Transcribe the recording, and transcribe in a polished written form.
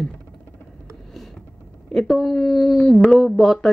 Itong blue button.